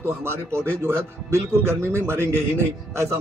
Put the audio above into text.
तो हमारे पौधे जो है बिल्कुल गर्मी में मरेंगे ही नहीं, ऐसा।